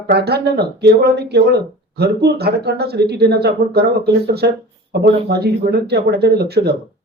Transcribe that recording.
प्राधान्यानं केवळ आणि केवळ घरकुल धारकांनाच रेती देण्याचा आपण करावं. कलेक्टर साहेब, आपण माझी ही विनंती, आपण याच्याकडे लक्ष द्यावं.